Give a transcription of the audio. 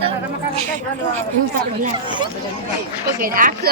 આખું.